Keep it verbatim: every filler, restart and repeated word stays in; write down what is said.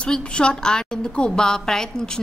Sweep shot ఆడేందుకు ప్రయత్నించిన.